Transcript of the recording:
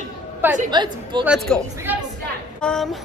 But let's go.